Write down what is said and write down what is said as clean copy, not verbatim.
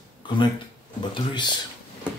Connect batteries.